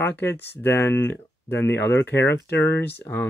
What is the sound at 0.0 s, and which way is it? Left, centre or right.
Speech, left.